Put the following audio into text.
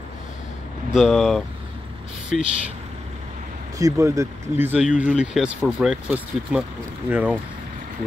The fish kibble that Lisa usually has for breakfast with not, you know,